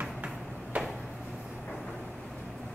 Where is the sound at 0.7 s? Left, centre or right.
Right.